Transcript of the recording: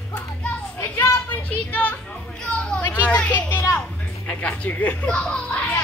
Good job, Panchito. Panchito kicked it out. I got you good.